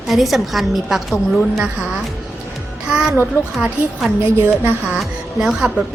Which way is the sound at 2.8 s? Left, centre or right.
Centre.